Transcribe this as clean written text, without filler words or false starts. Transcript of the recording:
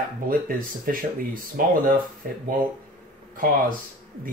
That blip is sufficiently small enough, it won't cause